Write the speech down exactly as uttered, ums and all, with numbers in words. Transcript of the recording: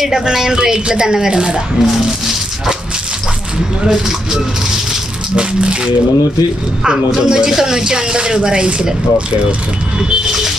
Double nine റേറ്റിൽ തന്നെ വരുന്നതാ. മുന്നൂറ്റി മുന്നൂറ്റി തൊണ്ണൂറ്റി ഒൻപത് രൂപ റേഞ്ചിൽ. Okay okay.